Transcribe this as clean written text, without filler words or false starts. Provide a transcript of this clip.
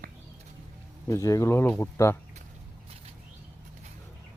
এই যে এগুলো হলো ভুট্টা।